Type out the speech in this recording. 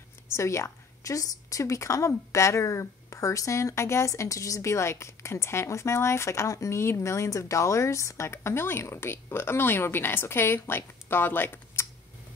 So yeah, just to become a better person, I guess, and to just be like content with my life. Like, I don't need millions of dollars. Like, a million would be nice, okay? Like, God, like,